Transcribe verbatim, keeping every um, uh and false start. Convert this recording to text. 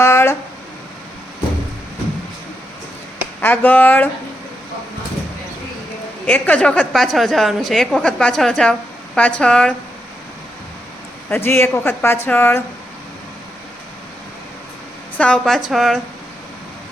આગળ. એક જ વખત પાછળ જવાનું છે. એક વખત પાછળ જાઓ, પાછળ, હજી એક વખત પાછળ, સાવ પાછળ.